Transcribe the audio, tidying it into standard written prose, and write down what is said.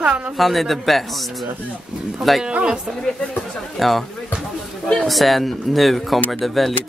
Han är the best. Like, ja. Och sen nu kommer det väldigt